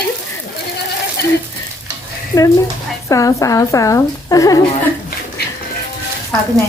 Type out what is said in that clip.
นั่นนะสาวสาวสาว สาวที่ไหน